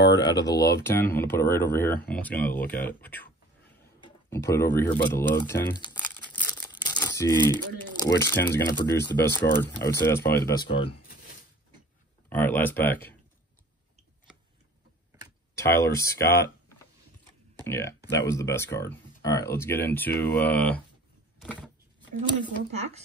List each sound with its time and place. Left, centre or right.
0.4 s speech: centre
5.9 s crumpling: centre
6.4 s speech: centre
10.6 s speech: left
12.3 s speech: centre
15.5 s speech: centre
21.4 s a sound: centre